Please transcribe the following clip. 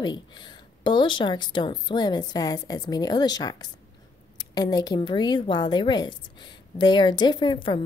Bull sharks don't swim as fast as many other sharks, and they can breathe while they rest. They are different from